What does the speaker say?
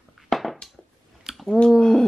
Ooh.